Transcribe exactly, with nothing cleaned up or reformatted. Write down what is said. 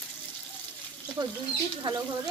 দেখো, দুই পিঠ ভালোভাবে।